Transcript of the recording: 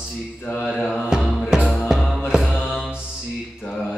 Sita Ram Ram Ram Sita.